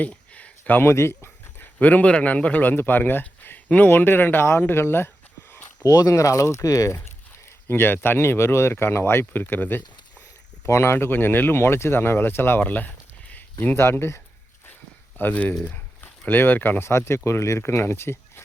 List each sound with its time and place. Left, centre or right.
0.1 s a sound: left
0.8 s dog: left
1.8 s speech: left
6.1 s speech: left
7.7 s speech: left
10.7 s speech: left
11.6 s speech: left
13.3 s a sound: left
13.7 s speech: left
15.2 s speech: left
16.8 s speech: left
17.2 s speech: left
17.6 s speech: left